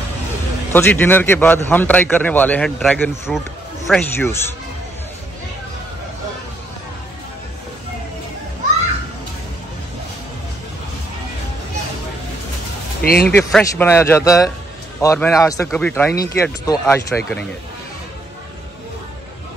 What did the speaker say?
तो जी डिनर के बाद हम ट्राई करने वाले हैं dragon fruit fresh juice. यहीं पे फ्रेश बनाया जाता है और मैंने आज तक कभी ट्राई नहीं किया, तो आज ट्राई करेंगे।